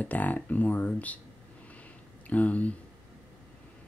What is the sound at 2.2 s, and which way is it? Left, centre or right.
Speech, left.